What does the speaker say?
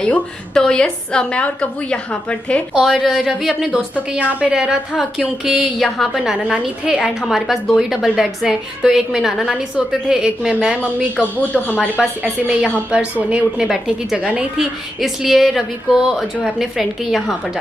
हूँ। तो यस, मैं और कब्बू यहाँ पर थे और रवि अपने दोस्तों के यहाँ पे रह रहा था क्योंकि यहाँ पर नाना नानी थे एंड हमारे पास दो ही डबल बेड्स हैं, तो एक में नाना नानी सोते थे, एक में मैं, मम्मी, कब्बू। तो हमारे पास ऐसे में यहाँ पर सोने उठने बैठने की जगह नहीं थी, इसलिए रवि को जो है अपने फ्रेंड के यहाँ पर।